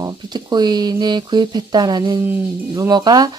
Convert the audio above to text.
비트코인을 구입했다라는 루머가